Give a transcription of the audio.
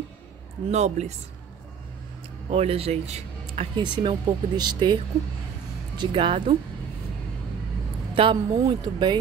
Nobilis. Olha, gente, aqui em cima é um pouco de esterco de gado. Tá muito bem.